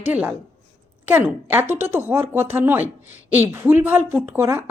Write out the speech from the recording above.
লাল। কেন? এতটা তো হওয়ার কথা নয়। এই ভুলভাল পুট করা।